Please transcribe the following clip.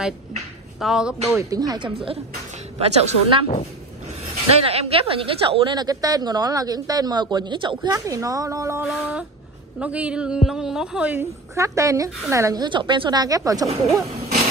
Này to gấp đôi tính 250 thôi. Và chậu số 5. Đây là em ghép vào những cái chậu nên là cái tên của nó là cái tên mà của những cái chậu khác thì nó ghi nó hơi khác tên nhé. Cái này là những cái chậu Pensoda ghép vào chậu cũ ấy.